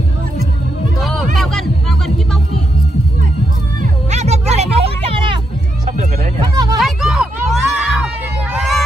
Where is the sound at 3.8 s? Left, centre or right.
Right.